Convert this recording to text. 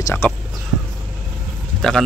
Cakep. Kita akan